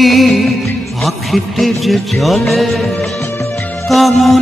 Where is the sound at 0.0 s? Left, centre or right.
Centre.